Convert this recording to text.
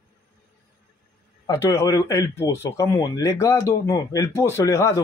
А то я говорил Эль Посо, come on, Легадо, ну, Эль Посо, Легадо.